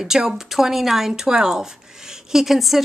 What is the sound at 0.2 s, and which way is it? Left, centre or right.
Speech, centre.